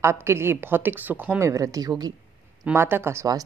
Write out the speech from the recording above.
आपके लिए भौतिक सुखों में वृद्धि होगी। माता का स्वास्थ्य।